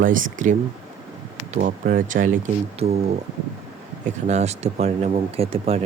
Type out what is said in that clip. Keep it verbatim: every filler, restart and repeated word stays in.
Ice cream. তো আপনারা চাইলে কিন্তু এখানে আসতে পারেন এবং খেতে পারেন।